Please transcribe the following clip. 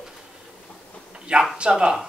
약자가.